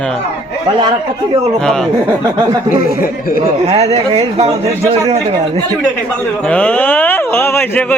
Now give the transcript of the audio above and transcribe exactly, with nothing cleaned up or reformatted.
তাহলে আর একটা থেকে বলবো। হ্যাঁ, দেখ, এই বাংলাদেশ জরুরি হতে পারে। ও, ও ভাই, সে।